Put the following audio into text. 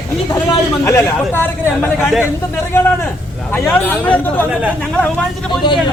ഈ ധനകാര്യമന്ത്രി കൊട്ടാരക്കര MLA കാണിച്ച എന്ത് നെറുകേടാണ്? അയാൾ ഞങ്ങളെ അടുത്തോട്ട് വന്നിട്ട് ഞങ്ങളെ അപമാനിച്ചിട്ട് പോയിരിക്കുകയാണ്.